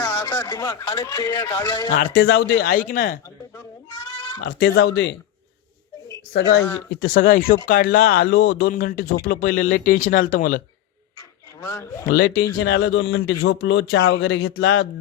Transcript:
आता दिमाग खाले ते एक आव्या. अरे ते जाऊ दे, ऐक ना. अरे ते जाऊ दे, सगळा इथे सगळा हिशोब काढला, आलो, 2 घंटे झोपलो पहिले. लय टेन्शन आलं तर मला. मग? लय टेन्शन आलं, 2 घंटे झोपलो, चहा वगैरे घेतला.